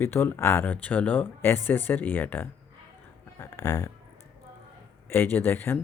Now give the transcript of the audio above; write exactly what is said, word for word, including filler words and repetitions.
পিতল আর হচ্ছে হলো এস এস এর ইয়েটা। এই যে দেখেন।